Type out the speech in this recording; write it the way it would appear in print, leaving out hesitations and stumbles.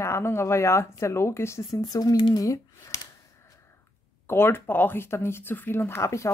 Ahnung, aber ja, ist ja logisch, sie sind so mini. Gold brauche ich da nicht zu viel und habe ich auch.